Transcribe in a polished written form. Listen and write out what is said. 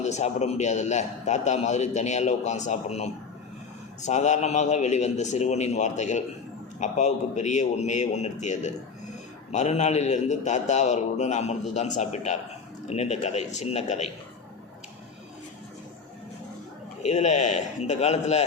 சாப்பிட முடியாதுல்ல, தாத்தா மாதிரி தனியால் உட்காந்து சாப்பிடணும். சாதாரணமாக வெளிவந்த சிறுவனின் வார்த்தைகள் அப்பாவுக்கு பெரிய உண்மையை உணர்த்தியது. மறுநாளிலிருந்து தாத்தா அவர்களுடன் அமர்ந்து தான் சாப்பிட்டார். இந்த கதை சின்ன கதை. இதில் இந்த காலத்தில்.